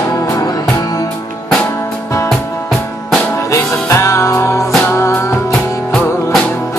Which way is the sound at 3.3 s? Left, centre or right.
Left.